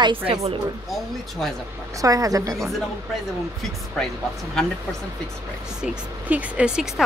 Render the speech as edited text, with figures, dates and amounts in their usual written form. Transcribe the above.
প্রাইসটা বলবেন। অনলি 6000 টাকা। 6000 টাকা। রিজনেবল প্রাইস এবং ফিক্সড প্রাইস পাচ্ছেন, 100% fixed price. 6।